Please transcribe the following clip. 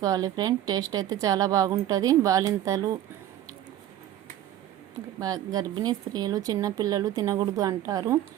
Friend. Taste అయితే చాలా బాగుంటుంది. బాలింతలు, గర్భిణీ స్త్రీలు, చిన్నపిల్లలు తినకూడదు అంటారు.